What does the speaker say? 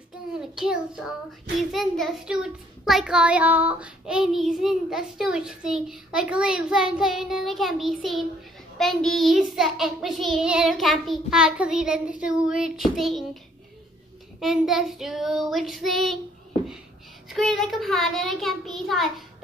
Gonna kill us all. He's in the sewage like I all, and he's in the sewage thing like a little lantern and it can't be seen. Bendy is the ant machine and it can't be hot 'cause he's in the sewage thing. In the sewage thing. Scream like I'm hot and I can't be tied.